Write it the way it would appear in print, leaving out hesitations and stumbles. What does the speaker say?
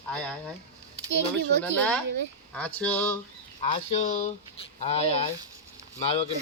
আয় আয় আয়। কেক দিব, কেক না। দেবে। আসো আসো, আয় আয়। মারো।